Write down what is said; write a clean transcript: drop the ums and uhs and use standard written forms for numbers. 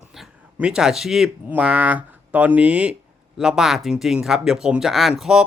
มิจฉาชีพมาตอนนี้ระบาดจริง ๆ ครับ เดี๋ยวผมจะอ่านข้อ